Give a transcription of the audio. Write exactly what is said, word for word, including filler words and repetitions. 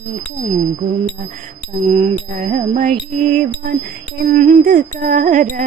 குங்கும பங்கமழிவான் எந்து கார.